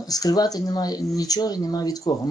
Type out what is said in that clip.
Скривати немає нічого і немає від кого.